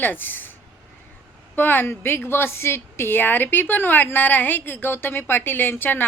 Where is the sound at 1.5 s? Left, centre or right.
Left.